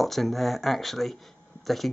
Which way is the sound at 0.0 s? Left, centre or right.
Centre.